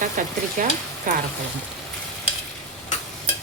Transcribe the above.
கத்திரிக்காய் காரக்குழம்பு.